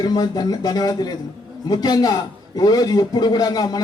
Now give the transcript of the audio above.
ధన్యవాదాలు తెలియదు. ముఖ్యంగా ఈరోజు ఎప్పుడు కూడా మన.